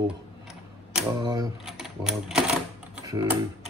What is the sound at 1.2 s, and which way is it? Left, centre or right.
Typewriter, centre.